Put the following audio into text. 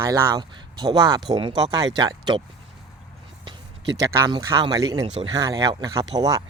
ายลาว เพราะว่าผมก็ใกล้จะจบ กิจกรรมข้าวมะลิ 105 แล้วนะครับ เพราะว่า